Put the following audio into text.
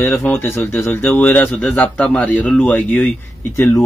Ere fóñte solte solte uera sude zapta mariyóre luwai giyói, íte luwai.